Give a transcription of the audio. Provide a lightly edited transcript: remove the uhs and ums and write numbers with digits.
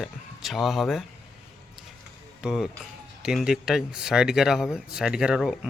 ছাওয়া হবে। তো তিন দিকটাই সাইড ঘেরা হবে, সাইড ঘেরারও।